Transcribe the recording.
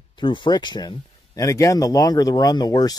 through friction. And again, the longer the run, the worse.